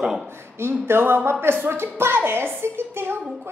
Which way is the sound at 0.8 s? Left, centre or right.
Right.